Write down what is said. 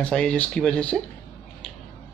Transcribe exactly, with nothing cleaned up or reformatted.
आई है जिसकी वजह से।